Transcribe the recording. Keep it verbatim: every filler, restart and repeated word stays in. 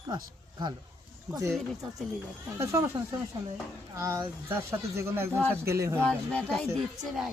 মাস ভালো যে না, সমস্যা নেই, সমস্যা নেই। আর যার সাথে যে কোনো একজনের সাথে গেলে হয়ে গেল, ঠিক আছে? দিচ্ছে।